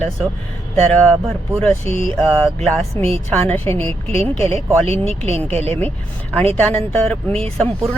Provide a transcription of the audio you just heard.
असो. तर भरपूर अशी ग्लास मी छान असे नीट क्लीन केले, कॉलिननी क्लीन केले मी. आणि त्यानंतर मी संपूर्ण.